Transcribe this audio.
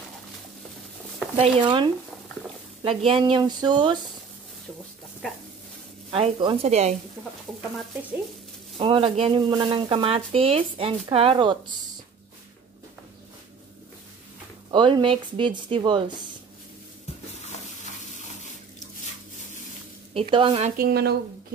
Dayon, lagyan yung sauce. Sauce ka. Ay, kuon sa di ay. Ikuha kong kamatis eh. Oh, lagyan mo muna ng kamatis and carrots. All mixed vegetables. Ito ang aking manog.